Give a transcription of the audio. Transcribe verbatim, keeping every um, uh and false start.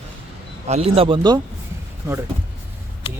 ಅಲ್ಲಿಂದ ಬಂದು ನೋಡ್ರಿ.